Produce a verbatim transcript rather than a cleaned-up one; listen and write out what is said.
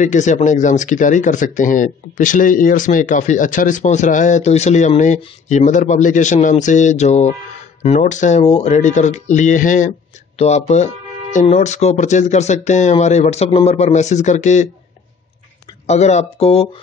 तरीके से अपने एग्जाम्स की तैयारी कर सकते हैं। पिछले ईयर्स में काफ़ी अच्छा रिस्पांस रहा है, तो इसलिए हमने ये मदर पब्लिकेशन नाम से जो नोट्स हैं वो रेडी कर लिए हैं। तो आप इन नोट्स को परचेज़ कर सकते हैं हमारे व्हाट्सअप नंबर पर मैसेज करके। अगर आपको।